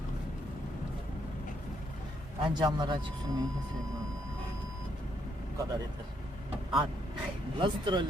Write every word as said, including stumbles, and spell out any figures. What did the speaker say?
Ben camları açık sürmeyi seviyorum. Bu kadar yeter. Abi. Nasıl troll?